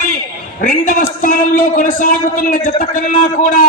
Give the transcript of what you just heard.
రెండవ స్థానంలో కొనసాగుతున్న జత కన్నా కూడా.